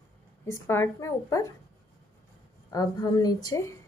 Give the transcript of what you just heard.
इस पार्ट में ऊपर। अब हम नीचे।